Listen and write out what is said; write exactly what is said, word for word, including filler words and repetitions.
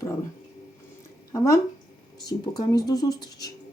Справи. А вам всім пока, до зустрічі.